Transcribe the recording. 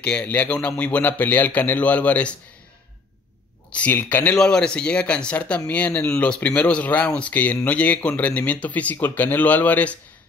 Que le haga una muy buena pelea al Canelo Álvarez. Si el Canelo Álvarez se llega a cansar también en los primeros rounds, que no llegue con rendimiento físico el Canelo Álvarez,